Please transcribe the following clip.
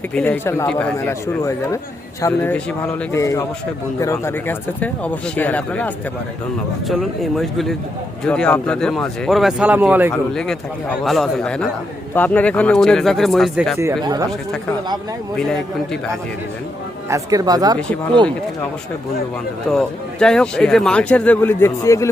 থেকে ইনশাআল্লাহ আবার মেলা শুরু হয়ে যাবে। সামনে বেশি ভালো লেগে থাকে অবশ্যই বন্ধু 13 তারিখ আসতেছে, অবশ্যই চাইলে আপনারা আসতে পারেন। ধন্যবাদ। চলুন এই মহিষগুলির যদি আপনাদের মাঝে বড় ভাই সালামু আলাইকুম। ভালো লেগে থাকে ভালো আছেন ভাই না? তো আপনার এখানে অনেক জাতের মহিষ দেখছি আপনারা। পাশে থাকা বেল আইকনটি বাজিয়ে দিবেন। আজকের বাজার খুব কম। বেশি ভালো লেগে থাকে অবশ্যই বন্ধু বান্ধব। তো যাই হোক, এই যে মাংসের যেগুলি দেখছি এগুলি।